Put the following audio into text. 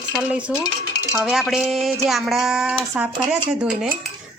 કરી લઈશું. હવે આપણે જે આમળા સાફ કર્યા છે ધોઈને.